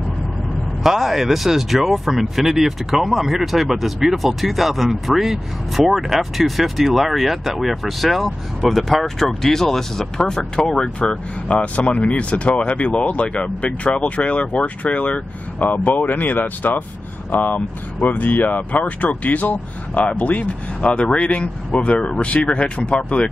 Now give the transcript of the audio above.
Hi, this is Joe from Infiniti of Tacoma. I'm here to tell you about this beautiful 2003 Ford F-250 Lariat that we have for sale with the Powerstroke diesel. This is a perfect tow rig for someone who needs to tow a heavy load like a big travel trailer, horse trailer, boat, any of that stuff. With the Powerstroke diesel, I believe the rating with the receiver hitch when properly